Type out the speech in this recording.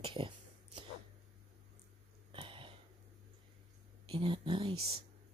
Okay. Isn't that nice?